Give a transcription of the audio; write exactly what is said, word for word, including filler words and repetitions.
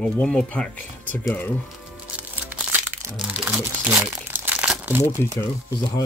Well, one more pack to go, and it looks like the Morpeko was the highest.